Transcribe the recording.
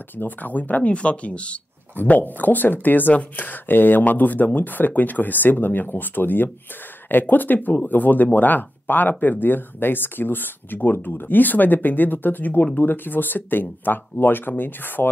Que não fica ruim para mim, Floquinhos. Bom, com certeza é uma dúvida muito frequente que eu recebo na minha consultoria. É quanto tempo eu vou demorar para perder 10 quilos de gordura? Isso vai depender do tanto de gordura que você tem, tá? Logicamente, fora